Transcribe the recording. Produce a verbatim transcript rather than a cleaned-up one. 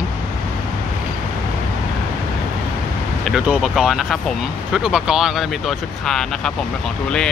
เดี๋ยวดูตัวอุปกรณ์นะครับผมชุดอุปกรณ์ก็จะมีตัวชุดคานนะครับผมเป็นของทูเล่